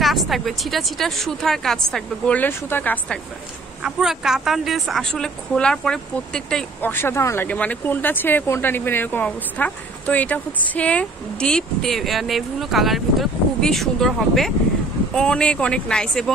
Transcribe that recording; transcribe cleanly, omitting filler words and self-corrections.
কাজ থাকবে, ছিটা ছিটা সুতার কাজ থাকবে, গোল্ডেন সুতার কাজ থাকবে। আপুরা কাতান ড্রেস আসলে খোলার পরে প্রত্যেকটাই অসাধারণ লাগে, মানে কোনটা ছেড়ে কোনটা নেবেন এরকম অবস্থা। তো এটা হচ্ছে deep navy blue কালারের ভিতরে, খুবই সুন্দর হবে, অনেক অনেক নাইস। এবং